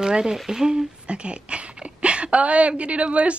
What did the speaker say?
What it is. Okay. Oh, I am getting emotional.